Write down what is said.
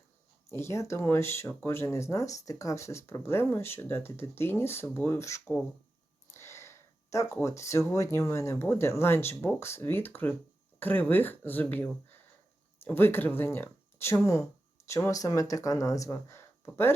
І я думаю, що кожен із нас стикався з проблемою, що дати дитині з собою в школу. Так от, сьогодні у мене буде ланчбокс від кривих зубів. Викривлення. Чому? Чому саме така назва? По-перше,